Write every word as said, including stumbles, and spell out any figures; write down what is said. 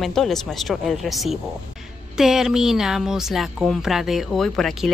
Les muestro el recibo. Terminamos la compra de hoy. Por aquí.